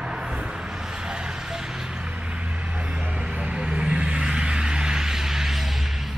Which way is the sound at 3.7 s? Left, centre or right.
Right.